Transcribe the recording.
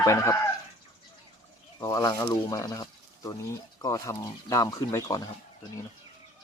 ไปนะครับ รออลังอลูมานะครับ ตัวนี้ก็ทำด้ามขึ้นไว้ก่อนนะครับ ตัวนี้เนาะ